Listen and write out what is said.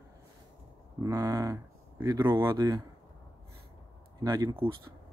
На ведро воды и на один куст.